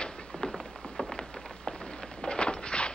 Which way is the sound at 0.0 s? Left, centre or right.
Left.